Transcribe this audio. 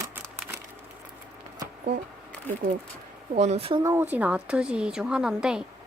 그리고 이거는 스노우지나 아트지 중 하나인데.